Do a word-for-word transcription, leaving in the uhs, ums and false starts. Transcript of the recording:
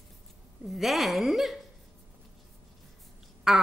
Then